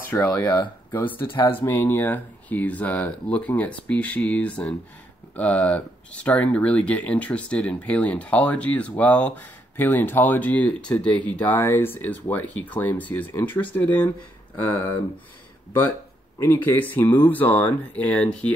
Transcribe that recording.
Australia, goes to Tasmania. He's looking at species and starting to really get interested in paleontology as well. Paleontology, to the day he dies, is what he claims he is interested in. But in any case, he moves on and he